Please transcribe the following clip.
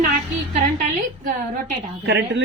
ಹಾಕಿ current ಅಲ್ಲಿ rotate ಆಗುತ್ತೆ. Current.